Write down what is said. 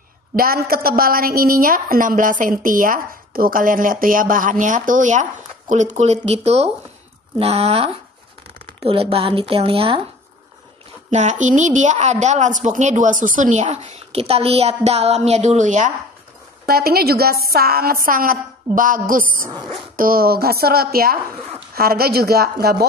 Dan ketebalan yang ininya 16 cm ya. Tuh kalian lihat tuh ya bahannya tuh ya, kulit-kulit gitu. Nah, tuh lihat bahan detailnya. Nah, ini dia ada lunchboxnya dua susun ya. Kita lihat dalamnya dulu ya. Sletingnya juga sangat-sangat bagus. Tuh, gak seret ya. Harga juga gak bohong.